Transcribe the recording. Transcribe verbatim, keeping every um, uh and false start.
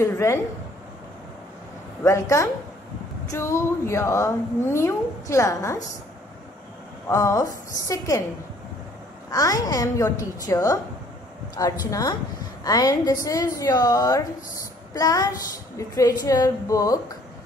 Children, welcome to your new class of second. I am your teacher Archana, and this is your Splash Literature book.